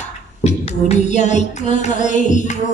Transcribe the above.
ʻOni ai ka wai.